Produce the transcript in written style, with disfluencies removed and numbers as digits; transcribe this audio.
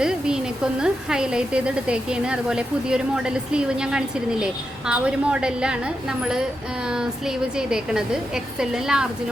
വീനക്കൊന്ന് highlight ചെയ്തെടുത്തേക്കാണ്. അതുപോലെ പുതിയൊരു model sleeve ഞാൻ കാണിച്ചിരുന്നില്ലേ, ആ ഒരു മോഡലിലാണ് നമ്മൾ സ്ലീവ് ചെയ്തേക്കണത്. XL ലാർജിലും.